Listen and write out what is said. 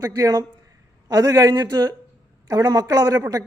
ചെയ്യണം. അത് കഴിഞ്ഞിട്ട് അവരുടെ മക്കൾ അവരെ പ്രൊട്ടക്ട്.